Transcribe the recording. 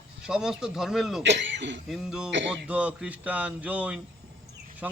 সমস্ত ধর্মের লোক, হিন্দু, বৌদ্ধ, খ্রিস্টান, জৈন।